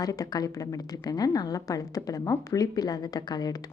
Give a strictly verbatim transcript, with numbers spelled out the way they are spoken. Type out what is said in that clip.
ஆறு தக்காளி பழம் எடுத்துருக்கேங்க. நல்லா பழுத்த பழமாக புளிப்பில்லாத தக்காளி எடுத்து.